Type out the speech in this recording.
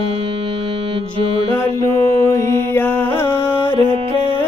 जोड़लू यार के।